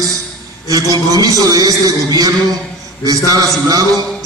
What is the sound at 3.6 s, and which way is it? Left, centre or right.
Speech, right.